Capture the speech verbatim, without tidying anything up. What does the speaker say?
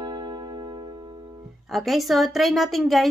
Okay, so try natin guys.